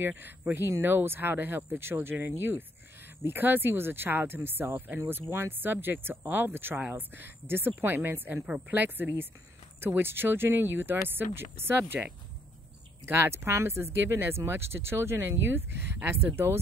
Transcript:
For he knows how to help the children and youth, because he was a child himself and was once subject to all the trials, disappointments, and perplexities to which children and youth are subject. God's promise is given as much to children and youth as to those